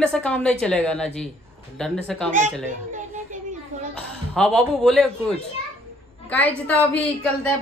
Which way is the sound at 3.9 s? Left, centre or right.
Centre.